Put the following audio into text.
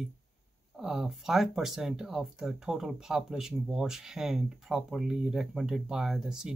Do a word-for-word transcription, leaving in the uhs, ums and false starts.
Uh, five percent of the total population wash hand properly recommended by the C.